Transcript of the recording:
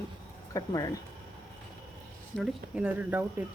Cut ಮಾಡೋಣ. ನೋಡಿ, ಏನಾದರೂ ಡೌಟ್.